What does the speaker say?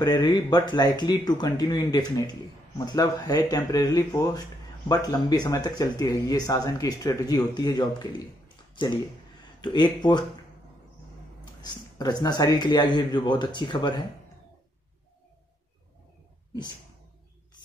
But likely to continue indefinitely, मतलब है temporarily post but लंबे समय तक चलती रहेगी। ये शासन की स्ट्रेटजी होती है जॉब के लिए। चलिए, तो एक पोस्ट रचना शारीर के लिए आई है जो बहुत अच्छी खबर है।